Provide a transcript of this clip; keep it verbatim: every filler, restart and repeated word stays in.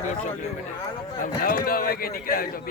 દોઢસો કિલોમીટર. હવે નવ દસ વાગે નીકળ્યા હોય તો.